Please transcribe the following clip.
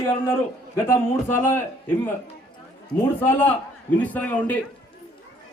గారు ఉన్నారు. గత 3 సార్లు మినిస్టర్గా ఉండి.